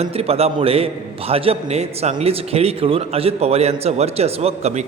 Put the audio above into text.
मंत्रिपदामुळे भाजपने चांगलीच खेळी खेळून अजित पवार यांचं वर्चस्व कमी.